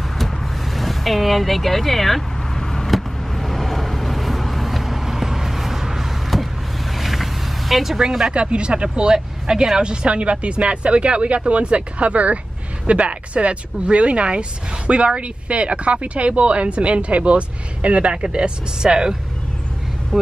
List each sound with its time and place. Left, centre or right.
0.7 s speech: centre
2.5 s vehicle: centre
2.9 s vehicle: centre
8.3 s speech: right
9.8 s speech: right
18.8 s speech: right